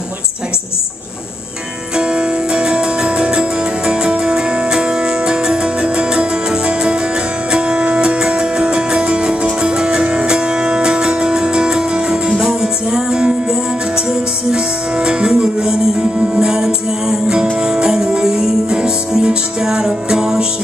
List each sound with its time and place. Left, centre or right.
2.0 s music: centre